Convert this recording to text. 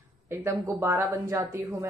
एकदम गुब्बारा बन जाती हूँ मैं।